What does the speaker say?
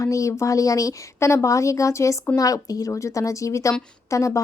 ఇవ్వాలి అని తన భార్యగా చేసుకున్నాడు. ఈరోజు తన జీవితం తన.